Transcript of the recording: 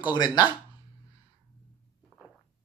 거 그랬나?